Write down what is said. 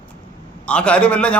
ആ കാര്യമല്ല ഞാൻ.